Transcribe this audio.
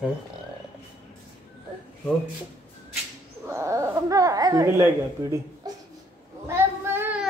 हो पीढ़ी ले गया पीढ़ी।